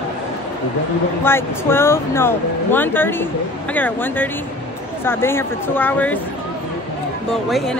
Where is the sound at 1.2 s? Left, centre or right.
Centre.